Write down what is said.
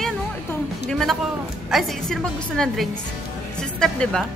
Ayan o, ito. Hindi man ako... Ay, sino ba gusto ng drinks? Si Steph, di ba?